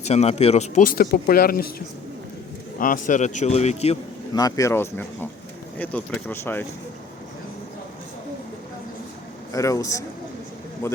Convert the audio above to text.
Це напій розпусти популярністю, а серед чоловіків напій розмір. О. І тут прикрашають Rose.